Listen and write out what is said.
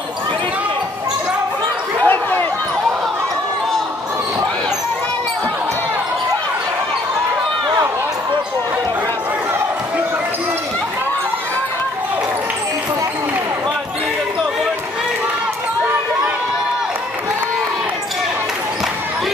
Come on, D, let's go, boys.